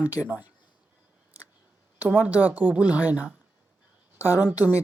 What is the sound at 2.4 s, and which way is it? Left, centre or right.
Speech, right.